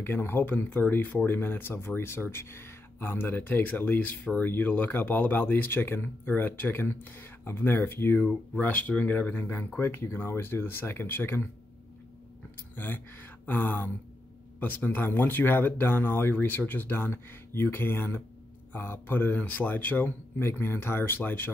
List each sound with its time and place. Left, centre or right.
0.0 s speech: left
12.7 s speech: left